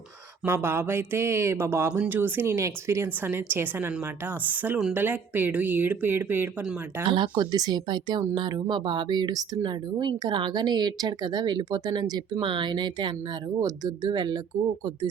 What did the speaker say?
మా బాబు అయితే మా బాబుని చూసి నేను ఎక్స్పీరియన్స్ అనేది చేశానన్నమాట. అస్సలు ఉండలేకపోయాడు, ఏడుపు ఏడుపు ఏడుపు అనమాట. అలా కొద్దిసేపు అయితే ఉన్నారు. మా బాబు ఏడుస్తున్నాడు. ఇంకా రాగానే ఏడ్చాడు కదా, వెళ్ళిపోతానని చెప్పి మా ఆయన అయితే అన్నారు, వద్దొద్దు వెళ్ళకు, కొద్ది.